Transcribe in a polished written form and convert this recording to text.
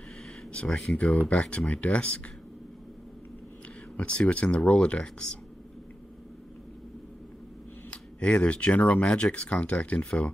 So I can go back to my desk. Let's see what's in the Rolodex. Hey, there's General Magic's contact info.